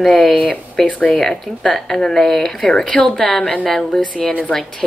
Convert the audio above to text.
They basically, I think that, and then Feyre killed them, and then Lucien is like